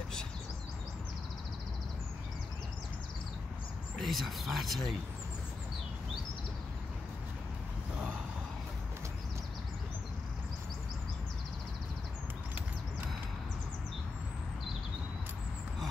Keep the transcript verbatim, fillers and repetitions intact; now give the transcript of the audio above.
He's a fatty. Oh.